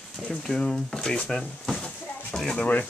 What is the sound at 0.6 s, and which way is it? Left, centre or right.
Speech, centre.